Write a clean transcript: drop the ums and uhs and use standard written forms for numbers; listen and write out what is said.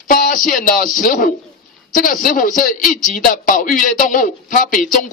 发现了石虎，这个石虎是一级的保育类动物，它比中。